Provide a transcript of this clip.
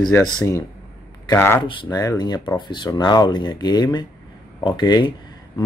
Dizer assim, caros, né? Linha profissional, linha gamer, ok?